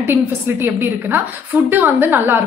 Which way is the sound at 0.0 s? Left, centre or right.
Right.